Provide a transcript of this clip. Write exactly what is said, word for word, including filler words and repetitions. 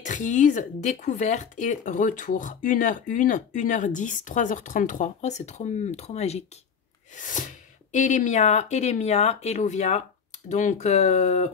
Maîtrise, découverte et retour. une heure une, une heure dix, trois heures trente-trois. Oh, c'est trop, trop magique. Elemia, Elemia, Elovia. Donc, euh,